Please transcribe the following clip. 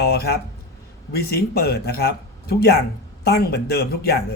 ครับ VSync เปิดนะครับ ทุกอย่างตั้งเหมือนเดิมทุกอย่างเลย